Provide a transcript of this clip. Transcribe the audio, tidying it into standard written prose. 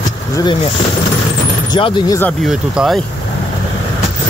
Żeby mnie dziady nie zabiły tutaj.